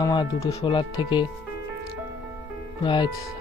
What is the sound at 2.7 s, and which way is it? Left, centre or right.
Speech, centre.